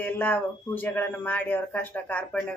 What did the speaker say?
ಎಲ್ಲ ಪೂಜೆಗಳನ್ನು ಮಾಡಿ ಅವ್ರ ಕಷ್ಟ ಕಾರ್ಪಣ್ಯ.